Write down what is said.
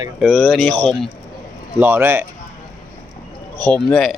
เออ นี่คม หล่อด้วย คมด้วย